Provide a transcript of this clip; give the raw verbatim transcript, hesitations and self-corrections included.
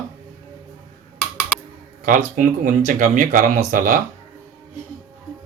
கால் ஸ்பூனுக்கு கொஞ்சம் கம்மியாக கரம் மசாலா.